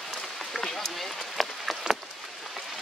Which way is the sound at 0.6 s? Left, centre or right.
Centre.